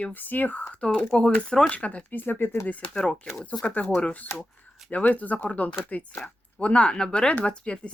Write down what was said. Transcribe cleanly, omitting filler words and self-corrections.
Всіх, хто у кого відсрочка, так після 50 років, цю категорію всю для виїзду за кордон петиція. Вона набере 25 тисяч.